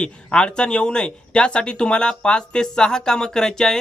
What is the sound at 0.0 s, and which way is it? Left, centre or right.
Speech, left.